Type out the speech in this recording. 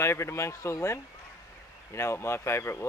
Favourite amongst all them? You know what my favourite was?